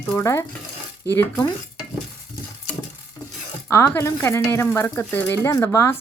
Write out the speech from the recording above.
இருக்கும். ஆகலும் கன நேரம் வறுக்க தேவையில்லை. அந்த வாசம்.